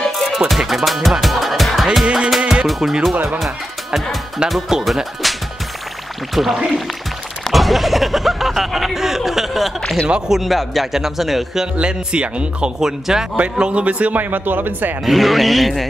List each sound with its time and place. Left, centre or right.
0.0 s music: centre
2.1 s music: centre
2.7 s speech: centre
6.3 s speech: centre
10.0 s speech: centre
10.3 s speech: centre
11.7 s speech: right
13.4 s a man's voice: right
15.0 s speech: centre